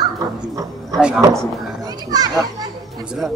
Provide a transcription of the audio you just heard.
शाम को खाया, रात को खाया, दूसरा।